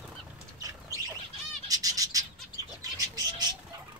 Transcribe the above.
(no speech)